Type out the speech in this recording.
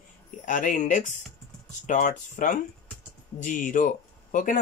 Array index starts from 0. ఓకేనా?